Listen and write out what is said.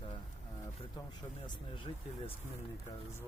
При том, что местные жители с Хмельника.